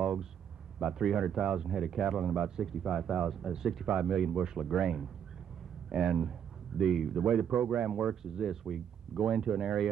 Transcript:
Hogs, about 300,000 head of cattle, and about 65 million bushel of grain. And the way the program works is this: we go into an area.